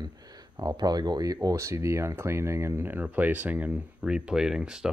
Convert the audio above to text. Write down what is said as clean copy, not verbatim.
I'll probably go OCD on cleaning and replacing and replating stuff.